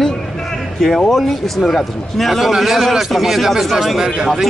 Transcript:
Και όλοι οι συνεργάτες μας. Ναι, αλλά